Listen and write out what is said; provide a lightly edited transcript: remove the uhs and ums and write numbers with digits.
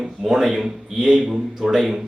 மோனையும் இயைபும் தொடையும்.